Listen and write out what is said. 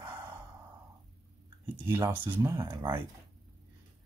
He lost his mind. Like,